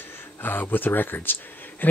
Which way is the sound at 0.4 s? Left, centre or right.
Left.